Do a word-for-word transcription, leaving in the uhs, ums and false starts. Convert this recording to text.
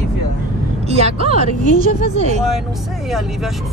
E agora? O que a gente vai fazer? Uai, não sei. A Lívia acho que